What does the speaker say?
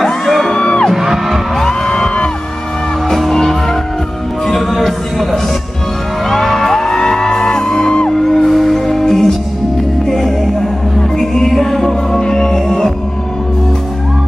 아시죠? If you don't know the lyrics, sing with us. 이제 그때가 아니라고 해도.